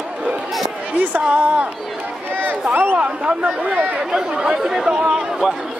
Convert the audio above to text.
Lisa，打橫褪啊，冇又成日跟住佢，知唔知道啊？喂。